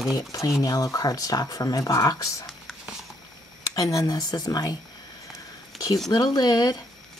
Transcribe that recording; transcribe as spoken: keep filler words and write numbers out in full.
The plain yellow cardstock for my box. And then this is my cute little lid.